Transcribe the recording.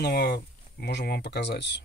Можем вам показать.